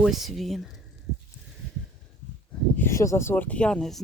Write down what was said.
Ось він. Що за сорт, я не знаю.